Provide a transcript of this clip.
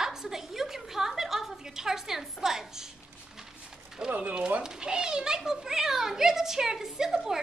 Up so that you can profit off of your tar sand sludge. Hello, little one. Hey, Michael Brown, you're the chair of the Syllabor